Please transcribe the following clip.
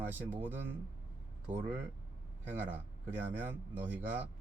명하신 모든 도를 행하라. 그리하면 너희가